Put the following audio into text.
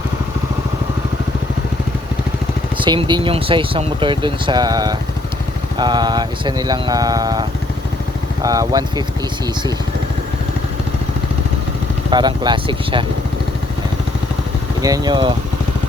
Same din yung size ng motor dun sa isa nilang 150cc. Parang classic siya. Tingnan nyo.